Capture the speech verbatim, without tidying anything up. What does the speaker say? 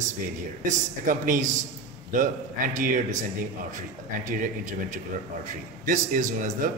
This vein here. This accompanies the anterior descending artery, anterior interventricular artery. This is known as the